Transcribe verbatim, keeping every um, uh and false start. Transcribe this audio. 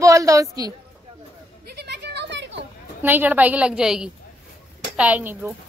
बोल दो उसकी। दीदी मैं चढ़ाऊं मेरे को? नहीं चढ़ पाएगी, लग जाएगी। टायर नहीं ब्रो।